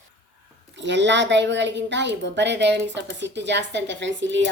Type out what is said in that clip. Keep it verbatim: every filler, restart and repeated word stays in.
ಎಲ್ಲ ದೈವಗಳಿಗಿಂತ ಈ ಬೊಬ್ಬರೆ ದೈವನಿಗೆ ಸ್ವಲ್ಪ ಸಿಟ್ಟು ಜಾಸ್ತಿ ಅಂತೆ ಫ್ರೆಂಡ್ಸ್. ಇಲ್ಲಿ.